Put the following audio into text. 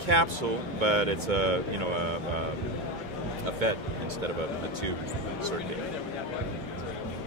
Capsule, but it's a FET instead of a tube circuit.